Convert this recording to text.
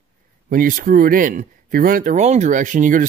when you screw it in. If you run it the wrong direction, you go to